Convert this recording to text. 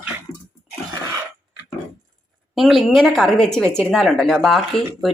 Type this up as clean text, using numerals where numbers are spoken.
നിങ്ങളിങ്ങനെ കറി വെച്ച് വെച്ചിരുന്നാലുണ്ടല്ലോ ബാക്കി.